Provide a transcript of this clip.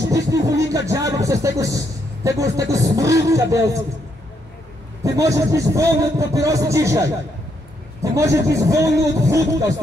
Być niewolnika diabła przez tego smród diabelski. Ty możesz być wolny od papierosa dzisiaj. Ty możesz być wolny od wódka.